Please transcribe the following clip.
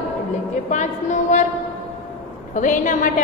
એટલે કે 5નો વર્ગ. હવે એના માટે.